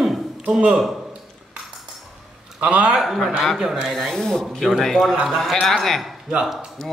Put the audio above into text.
Không ngờ. Còn nói nhưng mà đánh kiểu này đánh một kiểu này con làm ra cái ác này. Nhờ.